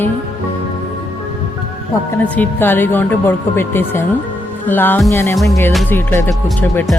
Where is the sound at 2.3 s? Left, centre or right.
Centre.